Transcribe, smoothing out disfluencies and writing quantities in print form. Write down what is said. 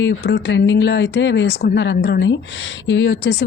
ఇప్పుడు ట్రెండింగ్లో అయితే వేసుకుంటున్నారు అందరూని. ఇవి వచ్చేసి.